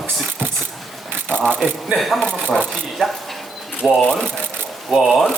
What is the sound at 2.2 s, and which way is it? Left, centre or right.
Speech, centre.